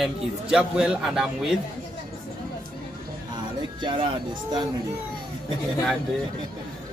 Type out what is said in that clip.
Name is Jabwel and I'm with Lecturer Stanley. And.